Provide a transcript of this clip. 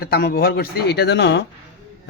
তামা ব্যবহার করছি, এটা যেন।